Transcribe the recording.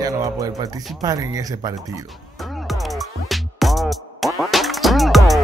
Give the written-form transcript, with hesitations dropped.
No va a poder participar en ese partido.